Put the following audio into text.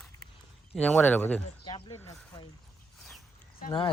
ยังว่าได้หรอบ่ติ จับเล่นแบบข่อย น่า